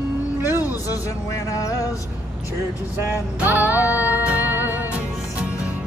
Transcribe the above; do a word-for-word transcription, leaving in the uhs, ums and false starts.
Losers and winners, churches and bars.